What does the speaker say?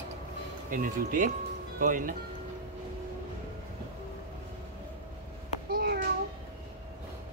එන්න චූටි. කො එන්න.